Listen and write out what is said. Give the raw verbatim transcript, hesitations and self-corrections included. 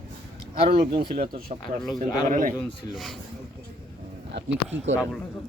আরো লোকজন ছিল তো সব আরো লোক আরো চিনতে পারে নাই? লোকজন ছিল। আপনি কি করেন? বাবুল।